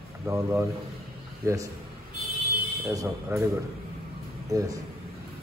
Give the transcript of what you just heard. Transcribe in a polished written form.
కావాలి కావాలి. Yes yes, ready, good. Yes.